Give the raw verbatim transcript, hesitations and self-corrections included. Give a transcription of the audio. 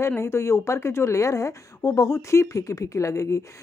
नहीं तो ये ऊपर के जो लेयर है वो बहुत ही फीकी फीकी लगेगी।